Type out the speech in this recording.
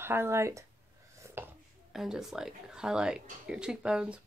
Highlight and just like highlight your cheekbones.